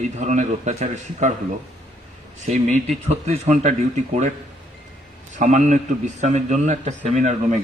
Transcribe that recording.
এই ধরনের অত্যাচারের শিকার হলো, সেই মেয়েটি 36 ঘন্টা ডিউটি করে সামান্য একটু বিশ্রামের জন্য একটা সেমিনার রুমে।